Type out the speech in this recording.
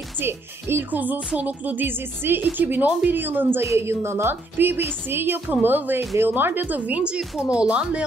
Etti. İlk uzun soluklu dizisi 2011 yılında yayınlanan BBC yapımı ve Leonardo da Vinci konu olan.